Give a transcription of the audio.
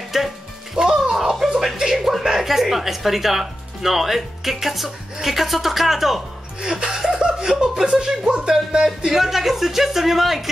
Oh, ho preso 25 elmetti! Che è sparita. No, che cazzo ho toccato? Ho preso 50 elmetti! Guarda che è successo al mio.